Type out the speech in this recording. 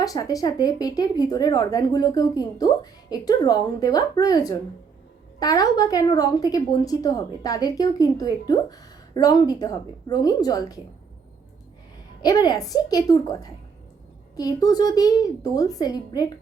সাথে সাথে পেটের ভিতরের অর্গানগুলোকেও কিন্তু একটু রং দেওয়া প্রয়োজন। তারাও বা কেন রং থেকে বঞ্চিত হবে, তাদেরকেও কিন্তু একটু রং দিতে হবে রঙিন জল খেয়ে। এবারে আসছি কেতুর কথায়। কেতু যদি দোল সেলিব্রেট